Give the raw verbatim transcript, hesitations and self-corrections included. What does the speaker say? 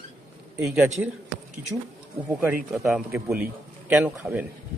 এই গাছের কিছু উপকারী কথা আমাকে বলি, কেন খাবেন।